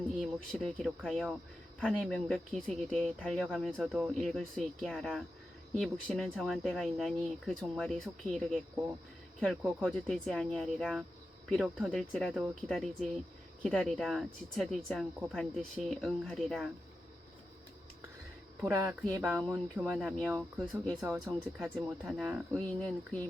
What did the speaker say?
이 묵시를 기록하여 판에 명백히 새기되 달려가면서도 읽을 수 있게 하라. 이 묵시는 정한 때가 있나니 그 종말이 속히 이르겠고 결코 거짓되지 아니하리라. 비록 더딜지라도 기다리라. 지체되지 않고 반드시 응하리라. 보라, 그의 마음은 교만하며 그 속에서 정직하지 못하나 의인은 그의